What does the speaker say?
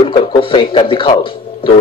तेंदुलकर को फेंक कर दिखाओ। तो।